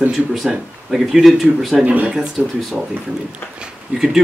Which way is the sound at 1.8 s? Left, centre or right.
Right.